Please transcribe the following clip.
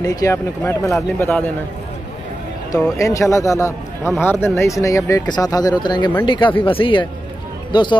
नीचे आपने कमेंट में लाजमी बता देना है। तो इंशाअल्लाह ताला हम हर दिन नई से नई अपडेट के साथ हाजिर होते रहेंगे। मंडी काफ़ी वसी है दोस्तों।